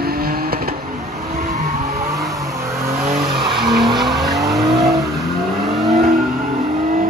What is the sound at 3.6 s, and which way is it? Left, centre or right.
Vehicle, centre.